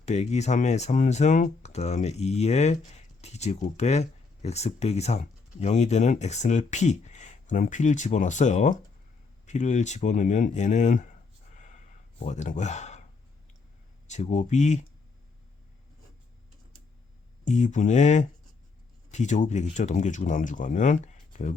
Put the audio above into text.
빼기 3의 3승, 그 다음에 2의 d제곱에 x 빼기 3, 0이 되는 x는 p. 그럼 p를 집어넣었어요. P를 집어넣으면 얘는 뭐가 되는 거야? 제곱이 2분의 d제곱이 되겠죠. 넘겨주고 나눠주고 하면 결국.